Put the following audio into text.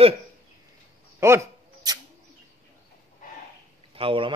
โทน เฒ่าแล้ว